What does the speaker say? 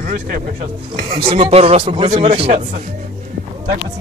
Держусь крепко сейчас. Если мы пару раз ругнемся, Будем ничего. Вращаться. Так, пацаны.